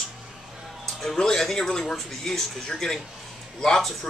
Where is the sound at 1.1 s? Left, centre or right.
Centre.